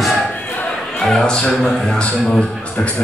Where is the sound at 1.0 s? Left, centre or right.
Centre.